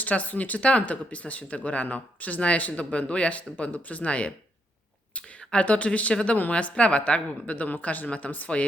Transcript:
Czasu nie czytałam tego Pisma Świętego rano. Przyznaję się do błędu, ja się do błędu przyznaję. Ale to oczywiście wiadomo, moja sprawa, tak? Bo wiadomo, każdy ma tam swoje.